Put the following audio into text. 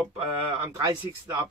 Am 30.